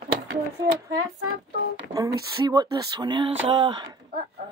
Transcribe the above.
Let me see what this one is.